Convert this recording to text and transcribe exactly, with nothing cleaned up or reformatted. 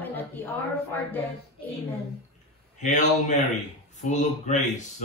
And at the hour of our death. Amen. Hail Mary, full of grace,